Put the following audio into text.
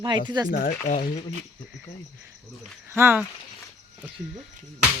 माहितीच असणार. हा.